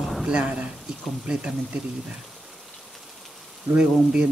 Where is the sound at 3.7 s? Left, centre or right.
Right.